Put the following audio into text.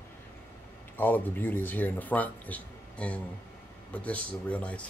All of the beauty is here in the front, but this is a real nice.